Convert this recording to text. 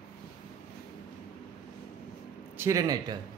ছিঁড়ে না এটা।